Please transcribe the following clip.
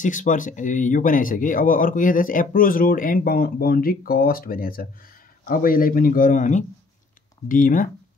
6% यो पनि आइसक्यो। अब अर्को के छ? Approach road and boundary cost भनेको छ। अब यसलाई पनि गरौँ हामी डीमा।